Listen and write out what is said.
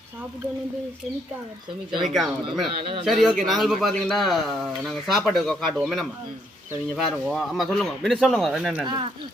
சாப்பிட்டு வந்து செமிக்காங்க. செமிக்காம. சரி, ஓகே. நாங்கள் இப்போ பார்த்தீங்கன்னா நாங்கள் சாப்பாடு காட்டுவோம் என்னம்மா? சரி, நீங்கள் பாருங்க. அம்மா சொல்லுங்க, மினி சொல்லுங்க என்னென்ன.